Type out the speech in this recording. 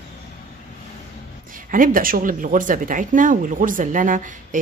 هنبدأ شغل بالغرزة بتاعتنا، والغرزة اللي أنا